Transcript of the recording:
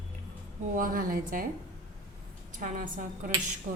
ओवा घालायचा आहे, छान असा क्रश करून.